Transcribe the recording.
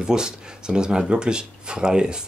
Bewusst, sondern dass man halt wirklich frei ist.